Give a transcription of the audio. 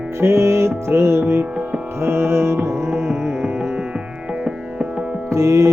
क्षेत्र विठ्ठल.